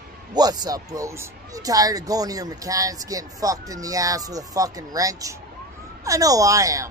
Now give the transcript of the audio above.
What's up, bros? You tired of going to your mechanics getting fucked in the ass with a fucking wrench? I know I am.